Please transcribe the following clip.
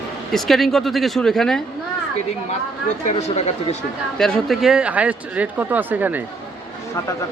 Skating কত থেকে শুরু এখানে? স্কেটিং মাত্র 1300 টাকা থেকে শুরু। 1300 থেকে। হাইয়েস্ট রেট কত আছে এখানে? 7000।